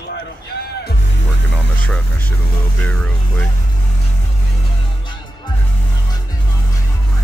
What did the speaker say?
Working on the truck and shit a little bit real quick.